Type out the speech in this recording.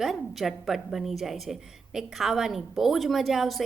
ઝટપટ બની જાય છે ને ખાવાની બહુ જ મજા આવશે.